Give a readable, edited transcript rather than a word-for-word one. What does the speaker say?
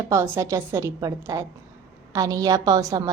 पावसाच्या सरी पडतायत आणि या पावसामध्ये.